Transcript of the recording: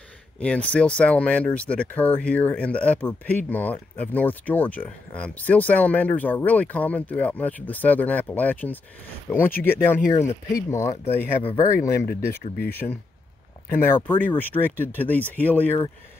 in seal salamanders that occur here in the upper Piedmont of North Georgia. Seal salamanders are really common throughout much of the southern Appalachians, but once you get down here in the Piedmont, they have a very limited distribution, and they are pretty restricted to these hillier